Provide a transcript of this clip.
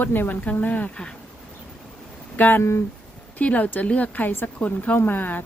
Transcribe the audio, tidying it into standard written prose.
ในวันข้างหน้าค่ะ การที่เราจะเลือกใครสักคนเข้ามา